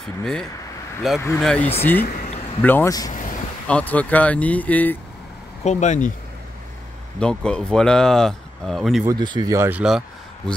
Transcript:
Filmer Laguna ici, blanche, entre Kahani et Combani. Donc voilà, au niveau de ce virage-là, vous